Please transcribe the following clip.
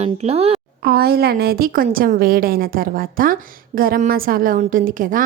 దాంట్లో ఆయిల్ అనేది కొంచెం వేడైన తర్వాత గరం మసాలా ఉంటుంది కదా,